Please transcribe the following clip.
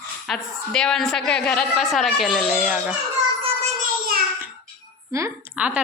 आज देवान सगळ्या घरात पसारा केलेला आहे अगं. आता.